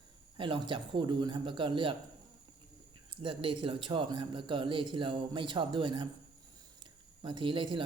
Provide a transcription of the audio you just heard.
ให้ลองจับคู่ดูนะครับ แล้วก็เลือกเลขที่เราชอบนะครับ แล้วก็เลขที่เราไม่ชอบด้วยนะครับ บางทีเลขที่เรา